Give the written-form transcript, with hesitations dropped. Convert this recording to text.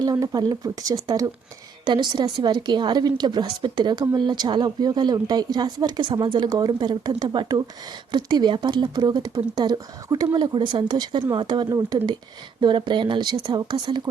ఉన్న పనులు పూర్తి చేస్తారు. ధనుసు రాశి వారికి ఆరు ఇంట్లో బృహస్పతి తిరగం వలన చాలా ఉపయోగాలు ఉంటాయి. ఈ రాశి వారికి సమాజంలో గౌరవం పెరగడంతో పాటు వృత్తి వ్యాపారాల పురోగతి పొందుతారు. కుటుంబంలో కూడా సంతోషకరమైన వాతావరణం ఉంటుంది. దూర ప్రయాణాలు చేసే అవకాశాలు.